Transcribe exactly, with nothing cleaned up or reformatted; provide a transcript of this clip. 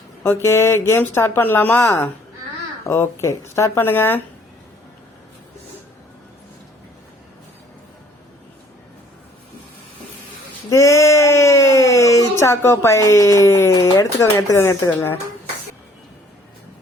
Okay, game start பண்ணலாமா? Okay, start பண்ணுங்க. டேய், சாக்கோ பை எடுத்துக்கோங்க, எடுத்துக்கோங்க, எடுத்துக்கோங்க.